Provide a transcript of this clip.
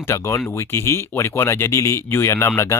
Pentagon wiki hii walikuwa wanajadili juu ya namna gani.